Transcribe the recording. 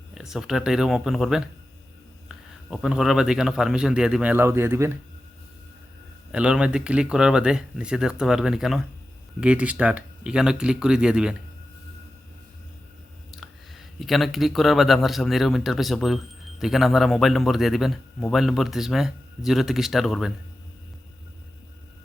সফটওয়্যারটা এরকম ওপেন করবেন। ওপেন করার বাদে এখানে পারমিশন দিয়ে দিবেন, অ্যালাউ দিয়ে দিবেন। অ্যালাউর মধ্যে ক্লিক করার বাদে নিচে দেখতে পারবেন এখানে গেট স্টার্ট, এখানে ক্লিক করে দিয়ে দিবেন। এখানে ক্লিক করার বাদে আপনার সামনে এরকম ইন্টারফেস পড়বে। তো এখানে আপনারা মোবাইল নম্বর দিয়ে দিবেন। মোবাইল নম্বর দিসমে 0 থেকে স্টার্ট করবেন।